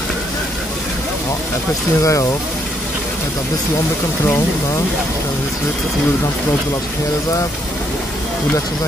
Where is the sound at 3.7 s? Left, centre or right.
Left.